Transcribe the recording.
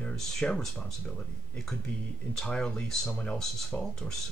There's shared responsibility. It could be entirely someone else's fault or